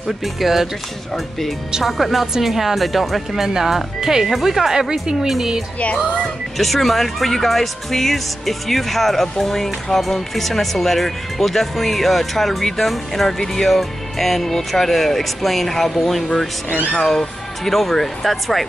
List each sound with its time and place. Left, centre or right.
0.2 s speech: centre
1.9 s speech: centre
6.6 s speech: centre
16.6 s speech: left
16.9 s speech: centre